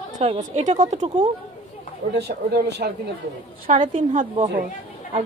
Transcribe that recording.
6 গজ। এটা কতটুকু? ওটা হলো 3.5 হাত বহর। 3.5 হাত বহর। আর